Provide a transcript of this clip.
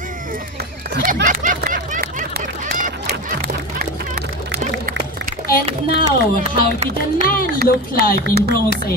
And now, how did a man look like in Bronze Age?